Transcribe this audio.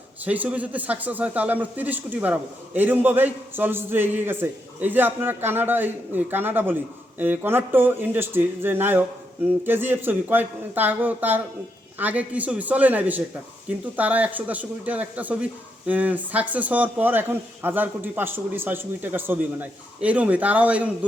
সেই ছবি যদি সাকসেস হয় তাহলে আমরা 30 কোটি বাড়াবো। এইরকমভাবেই চলচ্চিত্র এগিয়ে গেছে। এই যে আপনারা কানাডা, এই কানাডা বলি, কর্ণাটক ইন্ডাস্ট্রির যে নায়ক কেজিএফ ছবি কয় তার আগে কি ছবি চলে নাই বেশি একটা, কিন্তু তারা 100-150 কোটি টাকার একটা ছবি সাকসেস হওয়ার পর এখন 1000 কোটি, 500 কোটি, 600 কোটি টাকার ছবি বানায়। এইরকমই তারাও এরকম।